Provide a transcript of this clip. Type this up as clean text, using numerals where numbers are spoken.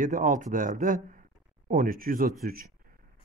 7, 6 da elde 13, 133.